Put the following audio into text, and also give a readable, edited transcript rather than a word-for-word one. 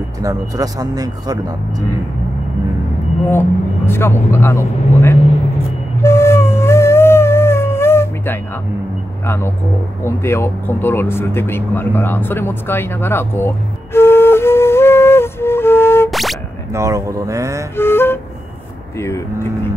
ってなるの、それは3年かかるなっていう。もうしかもこうねみたいな、こう音程をコントロールするテクニックもあるから、それも使いながらこうみたいなね。なるほどね。っていうテクニック。